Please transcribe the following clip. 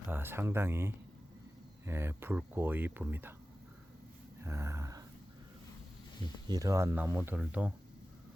상당히 붉고 이쁩니다. 이러한 나무들도.